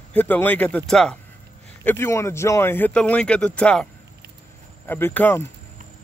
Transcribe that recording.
Hit the link at the top. If you want to join, hit the link at the top and become.